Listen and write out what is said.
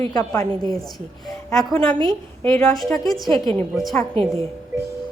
2 cup পানি দিয়েছি। এখন আমি এই রসটাকে ছেঁকে নেব ছাঁকনি দিয়ে।